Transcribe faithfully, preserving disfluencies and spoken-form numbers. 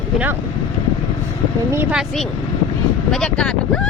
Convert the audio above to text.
พี่น้อง มันมีผ้าซิ่ง บรรยากาศกับ